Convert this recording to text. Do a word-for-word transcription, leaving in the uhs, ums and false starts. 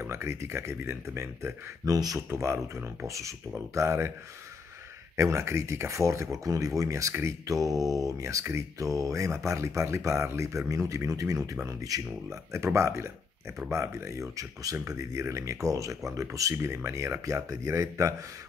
È una critica che evidentemente non sottovaluto e non posso sottovalutare. È una critica forte, qualcuno di voi mi ha scritto, mi ha scritto, eh ma parli, parli, parli per minuti, minuti, minuti, ma non dici nulla. È probabile, è probabile, io cerco sempre di dire le mie cose quando è possibile in maniera piatta e diretta.